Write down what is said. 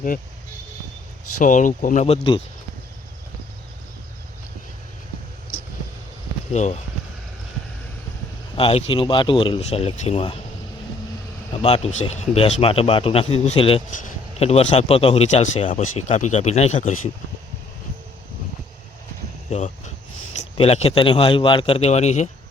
સોળું કોમના બધું જ. જો, આ અહીંથીનું બાટું વરેલું છે, અલગથીનું. આ બાટું છે, ભેંસ માટે બાટું નાખી દીધું છે, એટલે વરસાદ પડતો સુધી ચાલશે. આ પછી કાપી કાપી નાખ્યા કરીશું. જો, પેલા ખેતરની આવી વાડ કરી દેવાની છે.